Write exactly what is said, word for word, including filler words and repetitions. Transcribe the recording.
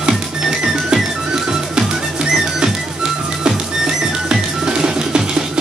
(no speech)